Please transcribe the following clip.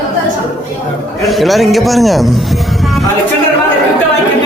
எல்லாரும் இங்கே பாருங்க.